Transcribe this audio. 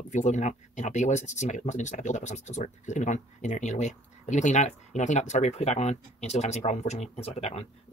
Fuel flowed in and out and how big it was. It seemed like it must have been just like a buildup of some sort, because it couldn't have gone in there any other way. But even cleaning that, you know, I cleaned out the carburetor, put it back on, and still having the same problem, unfortunately. And so I put back on.